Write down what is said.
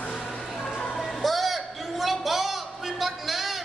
Weh, di ulang ba, pipak ne.